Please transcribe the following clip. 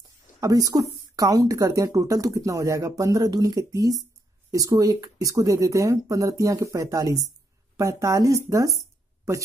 अब इसको काउंट करते हैं टोटल, तो कितना हो जाएगा, 15 दूनी के 30, इसको एक इसको दे देते हैं 15 तिया के 45, 45 10 55।